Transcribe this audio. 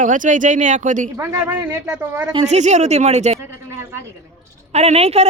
હચવાઈ જાય ને આખો દી. ભંગાર બને ને એટલે તો વરસ. અને શિષ્યવૃત્તિ મળી જાય. અરે નહીં કરે.